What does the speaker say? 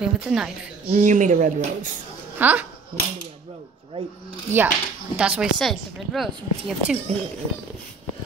With a knife. You made a red rose. Huh? You made a red rose, right? Yeah, that's what I said. The red rose from TF2.